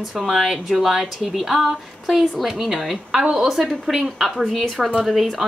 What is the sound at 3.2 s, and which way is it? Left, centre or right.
Speech, right.